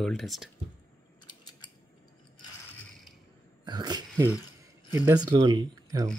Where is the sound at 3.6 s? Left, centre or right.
Centre.